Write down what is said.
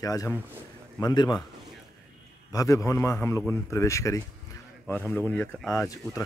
कि आज हम मंदिर में भव्य भवन में हम लोगों ने प्रवेश करी और हम लोगों ने आज।